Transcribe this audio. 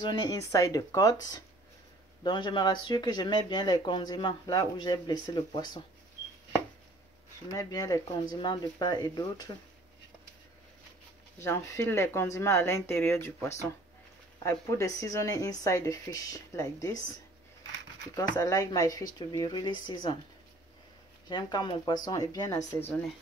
Inside the cut. Donc je me rassure que je mets bien les condiments là où j'ai blessé le poisson. Je mets bien les condiments de part et d'autre. J'enfile les condiments à l'intérieur du poisson. I put the seasoning inside the fish like this because I like my fish to be really seasoned. J'aime quand mon poisson est bien assaisonné.